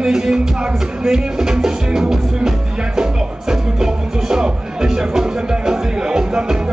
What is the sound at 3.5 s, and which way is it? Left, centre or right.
Music, centre.